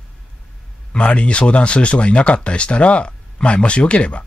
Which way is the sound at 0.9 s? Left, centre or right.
Left.